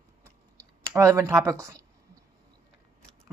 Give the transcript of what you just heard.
Relevant topics.